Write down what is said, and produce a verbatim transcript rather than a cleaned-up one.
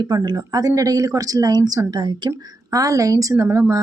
ഉണ്ടല്ലോ, അതിന്റെ ഇടയിൽ കുറച്ച് ലൈൻസ് ഉണ്ടായിരിക്കും. ആ ലൈൻസ് നമ്മൾ.